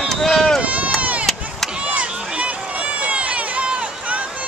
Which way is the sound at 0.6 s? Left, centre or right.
Right.